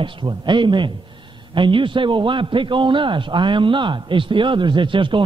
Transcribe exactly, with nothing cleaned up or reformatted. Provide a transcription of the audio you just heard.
Next one. Amen. And you say, well, why pick on us? I am not. It's the others that's just going.